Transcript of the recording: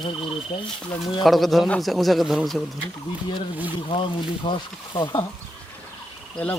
গরু তাই। খড়কে ধরুন, উঁচাকে ধরুন, উঁচাকে ধরুন। বিটিআর গুলি খাওয়া, মুলি খাওয়া, সুদ খাওয়া এলা।